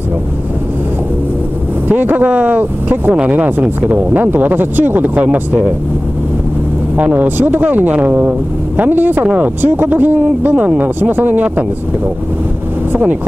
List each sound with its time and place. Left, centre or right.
1.9 s speech: right
7.0 s speech: right
12.9 s speech: right